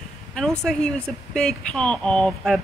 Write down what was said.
And also he was a big part of a